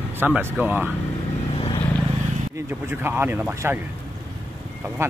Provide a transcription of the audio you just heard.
300是够啊。今天就不去看阿里了吧，下雨，找个饭。